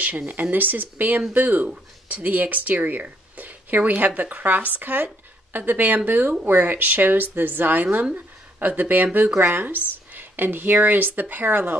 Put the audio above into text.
And this is bamboo to the exterior. Here we have the crosscut of the bamboo where it shows the xylem of the bamboo grass, and here is the parallel.